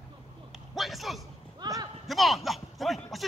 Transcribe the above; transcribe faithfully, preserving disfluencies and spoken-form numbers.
Ouais, excuse. Là, demande, là, c'est lui.